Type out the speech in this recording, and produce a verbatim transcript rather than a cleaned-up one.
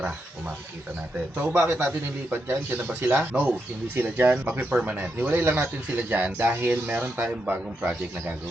Kung makikita natin. So, bakit natin nilipat dyan? Diyan na ba sila? No, hindi sila dyan. Magpe-permanent. Niwalay lang natin sila dyan dahil meron tayong bagong project na gagawin.